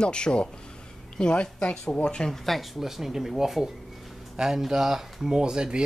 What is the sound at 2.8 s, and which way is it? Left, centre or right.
Speech, centre.